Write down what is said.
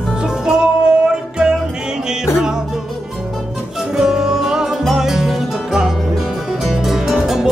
Se for caminho errado, será mais um pecado.